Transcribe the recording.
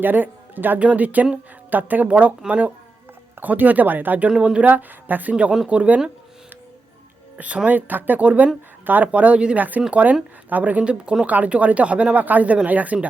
যার জন্য দিচ্ছেন তার থেকে বড় মানে ক্ষতি হতে পারে। তার জন্য বন্ধুরা, ভ্যাকসিন যখন করবেন সময় থাকতে করবেন, তারপরেও যদি ভ্যাকসিন করেন তারপরে কিন্তু কোনো কার্যকারিতা হবে না বা কাজ দেবে না এই ভ্যাকসিনটা।